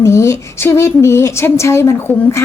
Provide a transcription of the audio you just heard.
นี้ ชีวิตนี้ฉันใช้มันคุ้มค่า